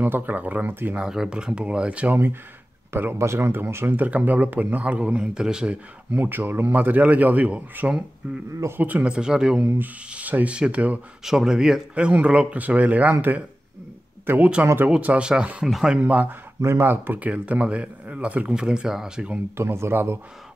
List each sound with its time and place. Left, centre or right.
0.0 s speech: right
1.0 s speech: centre
2.9 s speech: right; by 5.8 s centre
6.1 s speech: right; by 9.7 s centre
9.8 s speech: right
11.2 s speech: centre
16.0 s speech: right
19.5 s speech: right